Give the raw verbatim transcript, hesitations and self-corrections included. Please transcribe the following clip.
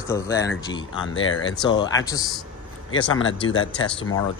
Of energy on there. And so I just, I guess I'm gonna do that test tomorrow.